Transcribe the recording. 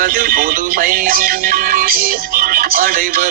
முதுமை அடைவது.